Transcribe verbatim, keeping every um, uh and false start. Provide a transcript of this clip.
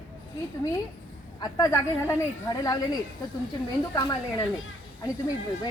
की तुम्ही आत्ता जागे झाला नाही, झाडं लावले नाही तर तुमचे मेंदू कामाला येणार नाही आणि तुम्ही.